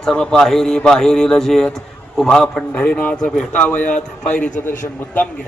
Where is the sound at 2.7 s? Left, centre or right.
Left.